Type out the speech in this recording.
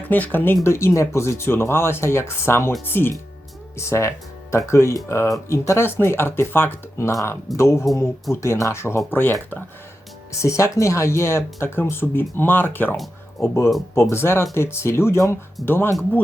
Книжка нигда і не позиціоновала ся як самоціль. Се такый інтересный артефакт на довгому пути нашого проєкта. Сися книга є такым собі маркером, обы побзирати ци людьом домак буде.